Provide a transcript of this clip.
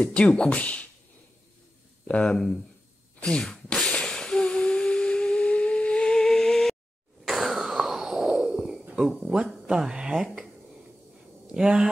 Do? What the heck? Yeah.